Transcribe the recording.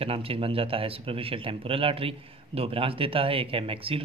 नाम चेंज बन जाता है superficial temporal artery. दो ब्रांच देता है, एक है मैक्सिलरी।